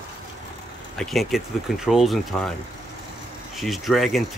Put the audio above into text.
I can't get to the controls in time. She's dragging